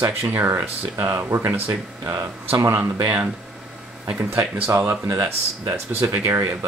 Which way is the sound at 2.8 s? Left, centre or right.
Right.